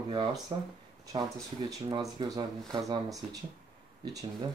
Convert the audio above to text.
Yağarsa çanta su geçirmezlik özelliğini kazanması için içinde.